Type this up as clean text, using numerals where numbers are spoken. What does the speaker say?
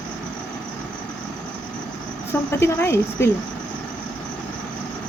संपत्ती का नाही स्पेलिंग?